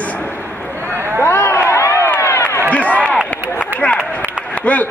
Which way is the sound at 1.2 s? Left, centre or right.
Left.